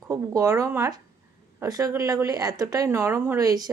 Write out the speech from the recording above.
খুব গরম আর রসগোল্লাগুলি এতটাই নরম রয়েছে।